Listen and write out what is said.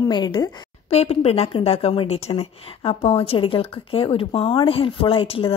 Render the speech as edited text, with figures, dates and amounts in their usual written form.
Made വേപ്പിൻ പിണ്ണാക്ക് ഉണ്ടാക്കാൻ വേണ്ടിയിട്ടാണ്. അപ്പോൾ ചെടികൾക്കൊക്കെ ഒരുപാട് ഹെൽപ്ഫുൾ ആയിട്ടുള്ളത്.